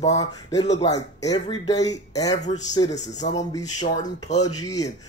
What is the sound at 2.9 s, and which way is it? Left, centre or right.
Speech, left.